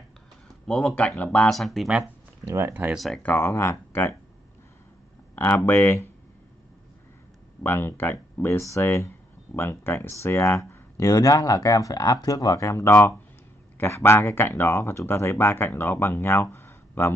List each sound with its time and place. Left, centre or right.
0.7 s speech: centre
1.5 s speech: centre
2.4 s speech: right
3.2 s speech: centre
3.4 s speech: left
5.3 s a sound: left
5.7 s speech: left
7.6 s speech: left